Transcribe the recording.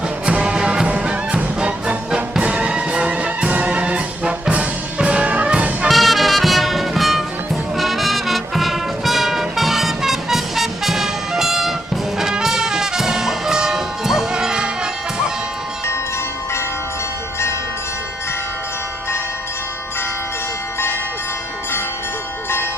(no speech)